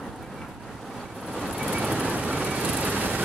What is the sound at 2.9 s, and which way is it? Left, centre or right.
Vehicle, right.